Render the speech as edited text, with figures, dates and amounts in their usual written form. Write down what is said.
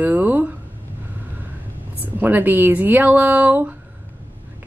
It's one of these yellow.